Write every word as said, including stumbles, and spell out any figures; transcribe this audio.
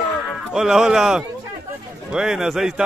Hola, hola. Buenas, ahí está.